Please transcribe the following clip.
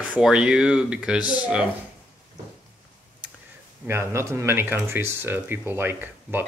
For you, because yeah, not in many countries people like